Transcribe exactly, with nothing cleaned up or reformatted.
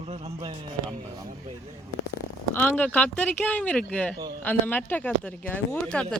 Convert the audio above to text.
ரொம்ப அங்க கத்தரிக்காயும் இருக்கு. அந்த மற்ற கத்தரிக்காய், ஊர் கத்தரி.